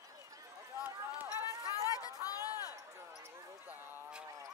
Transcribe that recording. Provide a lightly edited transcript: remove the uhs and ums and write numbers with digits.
卡位就投了。这样会不会打？